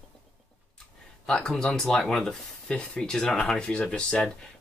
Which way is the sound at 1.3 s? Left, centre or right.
Centre.